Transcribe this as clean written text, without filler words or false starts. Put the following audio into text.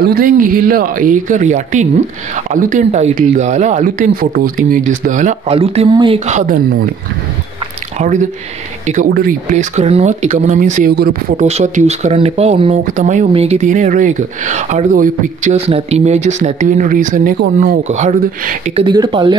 අලුතෙන් ගිහිල්ලා ඒක යටින් අලුතෙන් ටයිටල් දාලා, අලුතෙන් ෆොටෝස් ඉමේජස් දාලා අලුතෙන්ම ඒක හදන්න ඕනේ. හරිද? ඒක උඩ රීප්ලේස් කරන්නවත් එකම නමින් සේව් කරපු ෆොටෝස්වත් යූස් කරන්න එපා. ඔන්න ඕක තමයි මේකේ තියෙන එරර් එක. හරිද? ඔය පික්චර්ස් ඉමේජස් නැති වෙන රීසන් එක ඔන්න ඕක. හරිද? එක දිගට පල්ලෙහා.